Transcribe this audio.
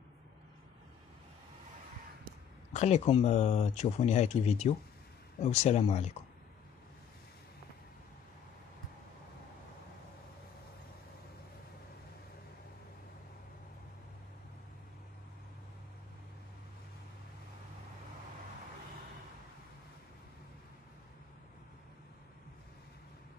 خليكم تشوفوا نهاية الفيديو، والسلام عليكم.